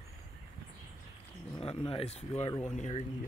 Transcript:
A nice view around here in here.